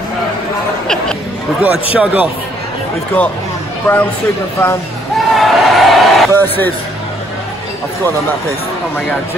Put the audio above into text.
We've got a chug off. We've got Brown Superfan versus, I've forgotten on that piece. Oh my God.